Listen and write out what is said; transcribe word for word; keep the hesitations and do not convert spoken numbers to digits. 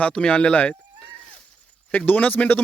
हा तुम्ही आणलेला आहे. एक दोनच मिनटं.